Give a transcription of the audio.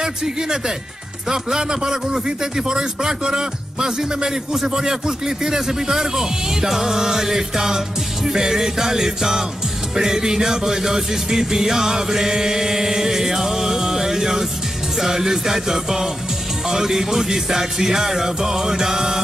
Έτσι γίνεται. Στα πλάνα παρακολουθείτε τη φοροεισπράκτορα μαζί με μερικούς εφοριακούς κλητήρες επί το έργο. Τα λεφτά, φέρε τα λεφτά, πρέπει να αποδώσεις ΦΠΑ βρε. Αλλιώς σ' όλους θα το πω ότι μου έχεις τάξει αραβώνα.